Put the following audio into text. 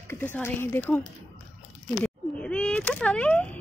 कितने सारे हैं, देखो ये इतने सारे।